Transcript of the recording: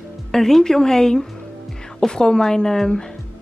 Een riempje omheen. Of gewoon mijn...